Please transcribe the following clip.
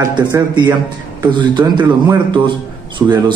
Al tercer día resucitó entre los muertos, subió a los